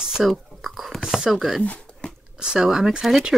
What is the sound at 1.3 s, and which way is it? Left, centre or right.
Speech, centre.